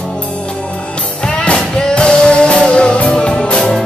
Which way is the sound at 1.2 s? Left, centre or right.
Left.